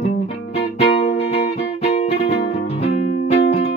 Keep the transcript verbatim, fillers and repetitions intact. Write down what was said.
(no speech)